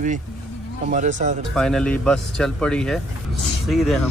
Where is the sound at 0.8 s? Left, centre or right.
Centre.